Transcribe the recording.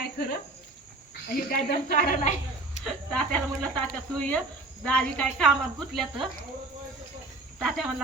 काय खरं हे काय दम काढ नाही. तात्याला म्हणलं, तात्या तू ये, दाजी काय कामात गुतल्या. तर तात्या म्हणला.